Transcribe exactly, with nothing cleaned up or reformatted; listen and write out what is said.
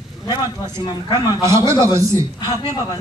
N'abantu basiima Mukama. Ahabw'embabazi ze. Ahabw'embabazi.